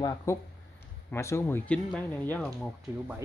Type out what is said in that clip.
Ba khúc. Mã số 19 bán em giá là 1,7 triệu.